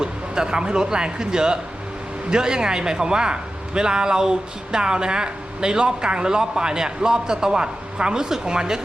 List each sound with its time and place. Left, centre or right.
0.0 s speech: centre